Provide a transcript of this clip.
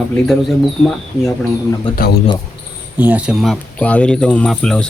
માપ લીધેલું છે બુકમાં, એ આપણે હું તમને બતાવું. જો અહીંયા છે માપ, તો આવી રીતે હું માપ લઉં છું.